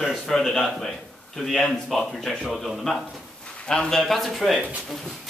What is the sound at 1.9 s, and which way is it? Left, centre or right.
Speech, centre.